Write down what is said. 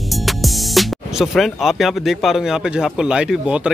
So friend, आप यहाँ पे देख पा रहे हो, यहाँ पे जो है आपको लाइट भी बहुत तरह।